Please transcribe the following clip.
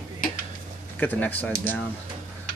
Get the next side down.